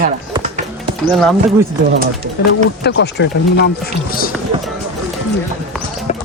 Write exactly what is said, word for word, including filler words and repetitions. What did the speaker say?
নামতে কইছি তো আমার। এটা উঠতে কষ্ট, এটা কিন্তু নামতে সহজ।